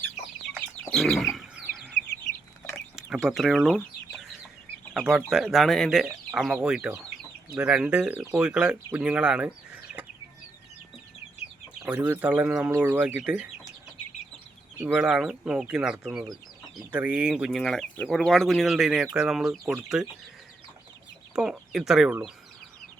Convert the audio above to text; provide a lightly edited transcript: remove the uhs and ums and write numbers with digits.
അപ്പോൾ അത്രയേ ഉള്ളൂ. അപ്പോൾ അടുത്ത ഇതാണ് എന്റെ അമ്മ കോഴിട്ടോ. ഇത് രണ്ട് കോഴിക്കളെ കുഞ്ഞുങ്ങളാണ്. ഒരു തള്ളനെ നമ്മൾ ഒഴിവാക്കിയിട്ട് ഇവളാണ് നോക്കി നടത്തുന്നത്. ഇത്രയും കുഞ്ഞുങ്ങളെ, ഒരുപാട് കുഞ്ഞുങ്ങളുണ്ട്. ഇതിനെയൊക്കെ നമ്മൾ കൊടുത്ത് ഇപ്പോൾ ഇത്രയേ ഉള്ളൂ.